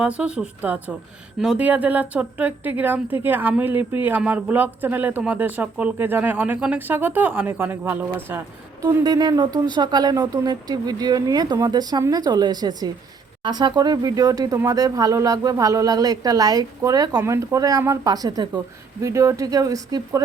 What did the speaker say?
আছো, সুস্থ আছো। নদিয়া জেলার ছোট্ট একটি গ্রাম থেকে আমি লিপি আমার ব্লগ চ্যানেলে তোমাদের সকলকে জানাই অনেক অনেক স্বাগত, অনেক অনেক ভালোবাসা। নতুন দিনে নতুন সকালে নতুন একটি ভিডিও নিয়ে তোমাদের সামনে চলে এসেছি। আশা করি ভিডিওটি তোমাদের ভালো লাগবে। ভালো লাগলে একটা লাইক করে কমেন্ট করে আমার পাশে থেকো। ভিডিওটিকেও স্কিপ করে।